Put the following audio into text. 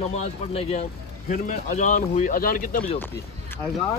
नमाज पढ़ने गया, फिर मैं अजान हुई। अजान कितने बजे होती है? अजान।